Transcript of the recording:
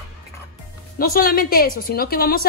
No solamente eso, sino que vamos